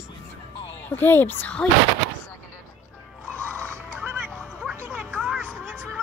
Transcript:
Okay, I'm sorry. But working at Gar's means we